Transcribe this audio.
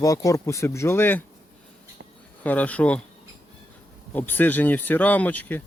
Два корпуси бджоли. Хорошо обсижені всі рамочки.